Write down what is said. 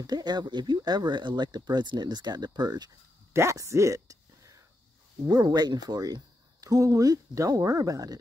If you ever elect a president that's got the purge, that's it. We're waiting for you. Who are we? Don't worry about it.